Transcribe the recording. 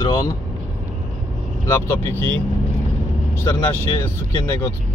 Dron, laptopiki, 14 sukienek od